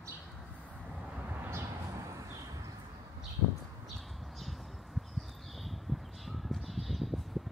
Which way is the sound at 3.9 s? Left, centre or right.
Centre.